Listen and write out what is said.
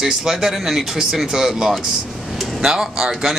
So you slide that in and you twist it until it locks. Now our gun